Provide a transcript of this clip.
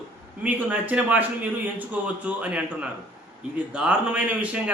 మీకు నచ్చిన భాషను మీరు ఎంచుకోవచ్చు అని అంటున్నారు. ఇది దారుణమైన విషయం.